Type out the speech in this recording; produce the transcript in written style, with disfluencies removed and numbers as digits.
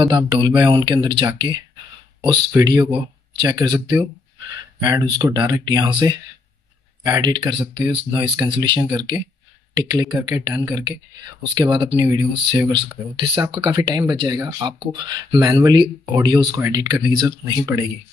बाद आप Dolby on के अंदर जाके उस वीडियो को चेक कर सकते हो एंड उसको डायरेक्ट यहाँ से एडिट कर सकते हो नॉइस कैंसलेशन करके, टिक क्लिक करके डन करके उसके बाद अपनी वीडियो को सेव कर सकते हो। तो इससे आपका काफ़ी टाइम बच जाएगा, आपको मैनुअली ऑडियोज़ को एडिट करने की ज़रूरत नहीं पड़ेगी।